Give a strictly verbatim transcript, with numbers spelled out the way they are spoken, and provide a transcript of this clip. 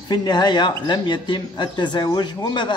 في النهاية لم يتم التزاوج. وماذا؟